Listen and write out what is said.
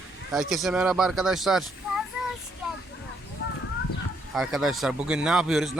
Herkese merhaba arkadaşlar. Fazla hoş geldiniz. Arkadaşlar bugün ne yapıyoruz?